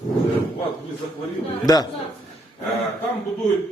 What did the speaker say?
Ви захворіли? Да. Там будують.